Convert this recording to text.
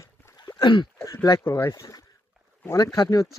Like করো guys. অনেক খাটনি হচ্ছে।